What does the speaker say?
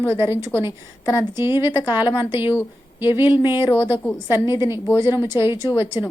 ధరించుకొని తన జీవిత కాలమంతయు ఎవీల్మెరోదకు సన్నిధిని భోజనము చేయుచూ వచ్చెను.